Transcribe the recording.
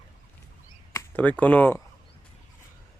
তবে কোনো।